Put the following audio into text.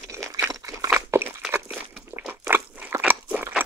(no speech)